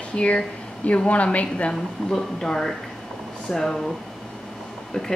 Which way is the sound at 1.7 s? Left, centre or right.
Centre.